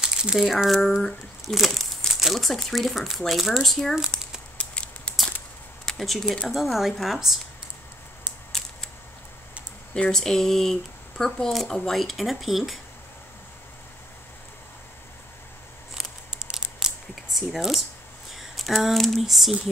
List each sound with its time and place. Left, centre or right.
0.0 s speech: centre
4.1 s speech: centre
4.6 s scissors: centre
5.9 s speech: centre
8.5 s a sound: centre
10.0 s speech: centre
16.5 s a sound: centre
18.3 s speech: centre